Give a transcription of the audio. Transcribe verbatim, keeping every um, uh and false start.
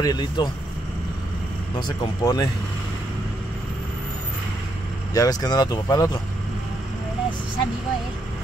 Arielito no se compone. ¿Ya ves que no era tu papá el otro? No, era es amigo de él.